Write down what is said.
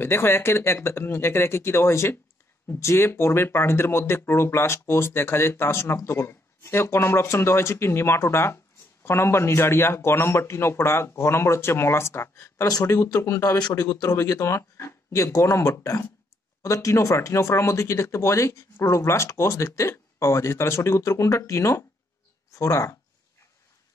দেখো একের একে কি দেওয়া হয়েছে, যে পর্বের প্রাণীদের মধ্যে ক্লোরোপ্লাস্ট কোষ দেখা যায় তা শনাক্ত করো। দেখো ক নম্বর অপশন দেওয়া হয়েছে কি নিমাটোডা, খ নম্বর নিডারিয়া, গ নম্বর টিনোফোরা, ঘ নম্বর হচ্ছে মলাস্কা। তাহলে সঠিক উত্তর কোনটা হবে? সঠিক উত্তর হবে গিয়ে তোমার গিয়ে গ নম্বরটা, অর্থাৎ টিনোফোরা। টিনোফোরার মধ্যে কি দেখতে পাওয়া যায়? ক্লোরোপ্লাস্ট কোষ দেখতে পাওয়া যায়। তাহলে সঠিক উত্তর কোনটা? টিনোফোরা।